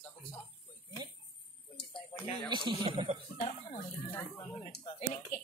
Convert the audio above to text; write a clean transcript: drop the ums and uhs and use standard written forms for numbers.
Ini.